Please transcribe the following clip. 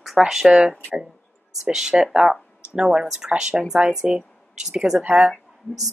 Pressure, and it's a bit shit that no one wants pressure, anxiety, just because of hair.